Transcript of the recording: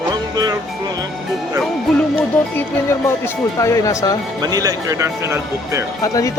Ang gulo mo, don't eat when your mouth is full. Tayo ay nasa Manila International Book Fair. At nandito